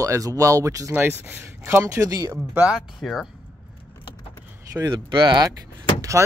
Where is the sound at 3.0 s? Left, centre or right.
Centre.